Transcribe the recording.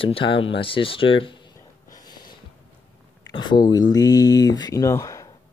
Some time with my sister before we leave, you know.